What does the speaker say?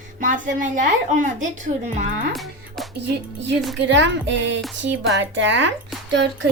Malzemeler: 10 adet hurma, 100 gram çiğ badem, 4